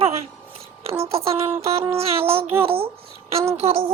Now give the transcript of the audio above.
बघा. आणि त्याच्यानंतर मी आले घरी आणि घरी.